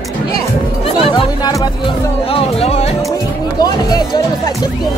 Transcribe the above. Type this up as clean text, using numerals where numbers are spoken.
Yeah. So, are we not about to go? Oh, Lord. We going ahead. Jordan was like, just give